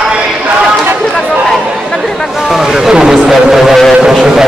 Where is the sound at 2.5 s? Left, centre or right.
Centre.